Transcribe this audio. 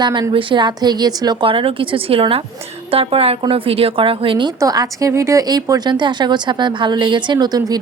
And বেশি রাত হয়ে গিয়েছিল, করারও কিছু ছিল না, তারপর আর কোনো ভিডিও করা হয়নি। তো আজকের ভিডিও এই পর্যন্ত, আশা করছি আপনাদের ভালো লেগেছে। নতুন ভিডিও।